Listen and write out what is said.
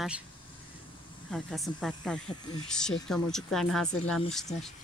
Arkasını patlar hep tomurcuklarını hazırlamışlar.